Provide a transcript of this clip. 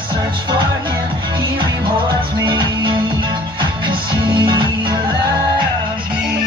Search for him, he rewards me, 'cause he loves me.